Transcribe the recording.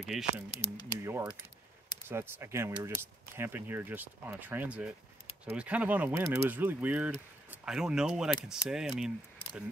In New York. So that's, again, we were just camping here just on a transit. So it was kind of on a whim. It was really weird. I don't know what I can say. I mean, the